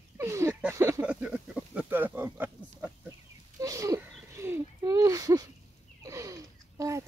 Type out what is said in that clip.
Nagyon jó, de tele van már. Hát.